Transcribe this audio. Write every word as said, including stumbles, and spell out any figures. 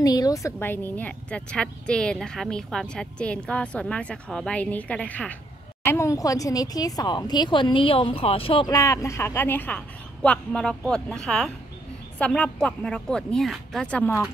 นี้รู้สึกใบนี้เนี่ยจะชัดเจนนะคะ มีความชัดเจนก็ส่วนมากจะขอใบนี้ก็ได้ค่ะไม้มงคลชนิดที่สองที่คนนิยมขอโชคลาภนะคะ ก็เนี่ยค่ะ กวักมรกตนะคะ สำหรับกวักมรกตเนี่ยก็จะมอง